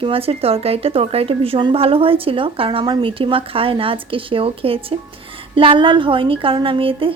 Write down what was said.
মাছের তরকারিটা ভীষণ ভালো হয়েছিল, কারণ আমার মিঠিমা খায় না, আজকে সেও খেয়েছে। লাল লাল হয়নি, কারণ আমি এতে